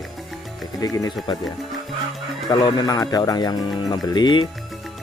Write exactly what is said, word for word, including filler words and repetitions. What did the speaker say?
Jadi gini sobat ya, kalau memang ada orang yang membeli.